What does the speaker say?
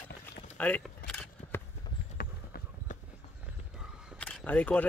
Allez. Allez, courage.